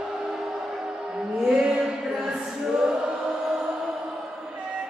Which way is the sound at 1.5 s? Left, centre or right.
Centre.